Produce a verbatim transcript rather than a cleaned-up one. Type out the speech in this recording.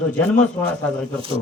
जो जन्म सोहळा साजरा करतो.